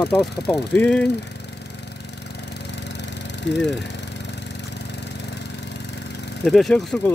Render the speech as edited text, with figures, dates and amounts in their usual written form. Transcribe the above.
Plantar os capãozinhos. E você mexer com.